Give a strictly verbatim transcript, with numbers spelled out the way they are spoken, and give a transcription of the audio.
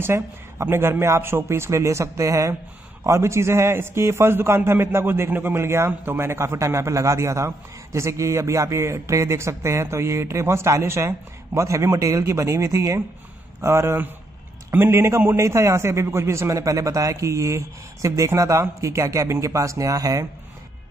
है, अपने घर में आप शो पीस के लिए ले सकते हैं। और भी चीज़ें हैं। इसकी फर्स्ट दुकान पे हमें इतना कुछ देखने को मिल गया, तो मैंने काफ़ी टाइम यहाँ पे लगा दिया था। जैसे कि अभी आप ये ट्रे देख सकते हैं, तो ये ट्रे बहुत स्टाइलिश है, बहुत हैवी मटेरियल की बनी हुई थी ये। और मैंने लेने का मूड नहीं था यहाँ से अभी भी कुछ भी, जैसे मैंने पहले बताया कि ये सिर्फ देखना था कि क्या क्या अब इनके पास नया है।